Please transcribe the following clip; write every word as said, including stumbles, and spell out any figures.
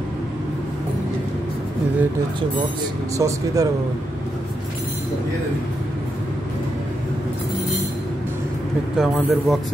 এই যে এটা হচ্ছে বক্স, সস কি দ্বারা বাবা? এটা আমাদের বক্স।